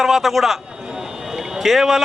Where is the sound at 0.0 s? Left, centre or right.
Centre.